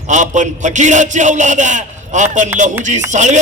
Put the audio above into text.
आपण फकीराची औलाद आहे, आपण लहुजी साळवे.